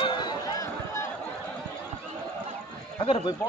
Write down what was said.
Agar.